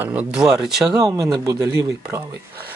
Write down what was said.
Два рычага у мене буде, лівий, правий.